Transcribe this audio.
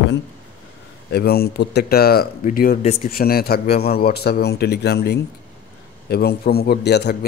এবং প্রত্যেকটা ভিডিওর ডেসক্রিপশনে থাকবে আমার হোয়াটসঅ্যাপ এবং টেলিগ্রাম লিঙ্ক এবং প্রোমো কোড দেওয়া থাকবে।